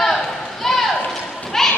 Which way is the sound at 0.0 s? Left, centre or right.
Centre.